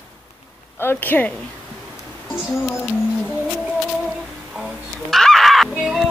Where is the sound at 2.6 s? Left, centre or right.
Left.